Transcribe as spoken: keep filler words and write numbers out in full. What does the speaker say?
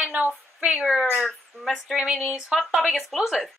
Dino figure Mystery Minis Hot Topic exclusive.